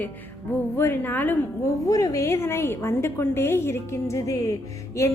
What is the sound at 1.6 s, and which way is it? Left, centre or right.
A woman's voice, left.